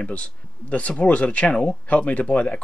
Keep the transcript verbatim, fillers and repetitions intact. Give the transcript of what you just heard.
Members. The supporters of the channel help me to buy that.